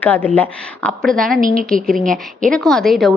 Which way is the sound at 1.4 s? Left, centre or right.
Right.